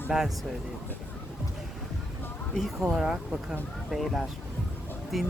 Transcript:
Ben söyleyebilirim. İlk olarak bakın beyler.